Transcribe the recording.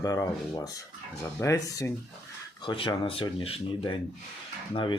Забирав у вас за безцінь. Хоча на сьогоднішній день навіть.